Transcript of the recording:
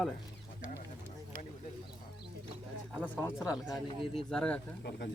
చాలా సంవత్సరాలు కానీ ఇది జరగక.